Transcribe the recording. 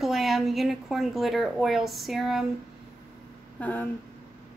Glam Unicorn Glitter Oil Serum.